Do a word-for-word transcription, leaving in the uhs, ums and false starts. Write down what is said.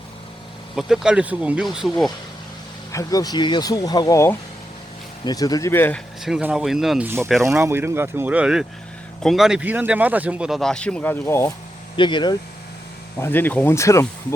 뭐 떡갈잎 수국, 미국 수국 할 것 없이 이게 수국하고, 네, 저들 집에 생산하고 있는 뭐 배롱나무 이런 거 같은 거를 공간이 비는 데마다 전부 다, 다 심어 가지고 여기를 완전히 공원처럼. 뭐.